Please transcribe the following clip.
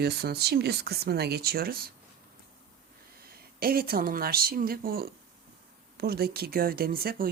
Şimdi üst kısmına geçiyoruz. Evet hanımlar, şimdi buradaki gövdemize bu